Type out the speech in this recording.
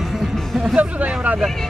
Dobrze dają radę.